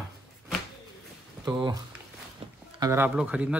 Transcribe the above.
तो अगर आप लोग ख़रीदना।